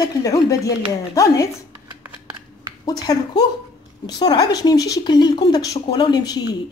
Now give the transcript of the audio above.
داك العلبة ديال دانيت وتحركوه بسرعة باش ما يمشيش يكلل لكم داك الشوكولا ولا يمشي.